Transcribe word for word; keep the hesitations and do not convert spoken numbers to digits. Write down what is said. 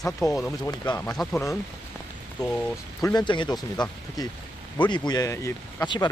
마사토 너무 좋으니까 마사토는 또 불면증에 좋습니다. 특히 머리 부에 이 까치발을.